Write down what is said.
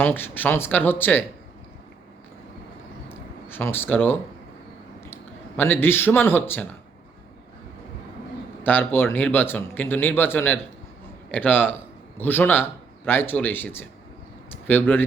সংস্কার হচ্ছে, সংস্কারও মানে দৃশ্যমান হচ্ছে না। তারপর নির্বাচন, কিন্তু নির্বাচনের একটা ঘোষণা প্রায় চলে এসেছে ফেব্রুয়ারি।